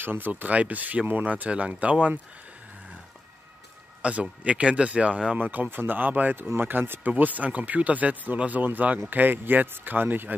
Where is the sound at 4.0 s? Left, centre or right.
Right.